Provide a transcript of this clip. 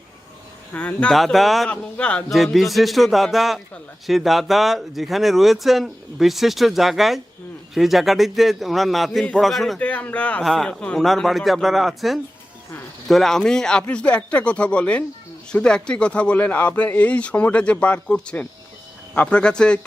হ্যাঁ, দাদার যে বীরশ্রেষ্ঠ দাদা, সেই দাদা যেখানে রয়েছেন বীরশ্রেষ্ঠ জায়গায়, সেই জায়গাটিতে ওনার নাতিন পড়াশোনা, হ্যাঁ, ওনার বাড়িতে আপনারা আছেন। তাহলে আপনি শুধু একটা কথা বলেন, শুধু একটি কথা বলেন, আপনার এই সময়টা যে পার করছেন আপনার কাছে।